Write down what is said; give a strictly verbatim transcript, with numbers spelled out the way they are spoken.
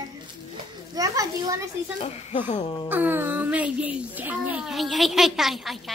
Grandpa, do you want to see something? Oh, maybe.